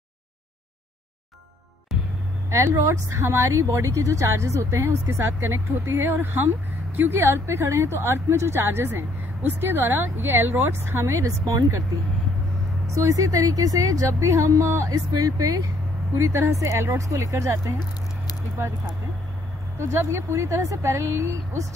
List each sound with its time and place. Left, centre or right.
2.5 s speech: right
12.8 s speech: right
16.2 s speech: right
19.8 s speech: right